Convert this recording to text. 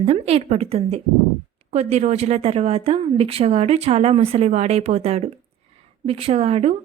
ఏర్పడుతుంది. కొద్ది రోజుల తర్వాత భిక్షగాడు చాలా ముసలివాడైపోతాడు. భిక్షగాడు.